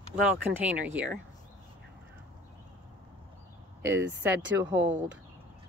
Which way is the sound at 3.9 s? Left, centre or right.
Centre.